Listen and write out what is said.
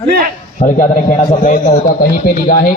हलक्या हाताने खेळण्याचा प्रयत्न होता. कहीं पे निगाहे.